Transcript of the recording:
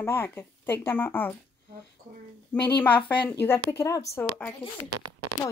Back. Take them out. Popcorn. Mini muffin. You got to pick it up so I can see. No,